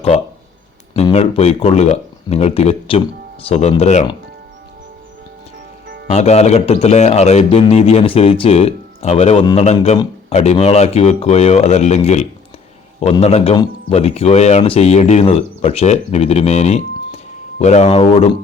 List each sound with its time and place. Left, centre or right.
0.9 s speech: left
6.1 s speech: left